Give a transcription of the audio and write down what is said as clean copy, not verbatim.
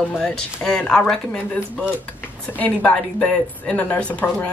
Much, and I recommend this book to anybody that's in the nursing program.